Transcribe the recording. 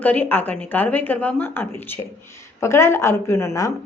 કરી આગળની કાર્યવાહી કરવામાં આવેલ છે. પકડાયેલ આરોપીઓના નામ.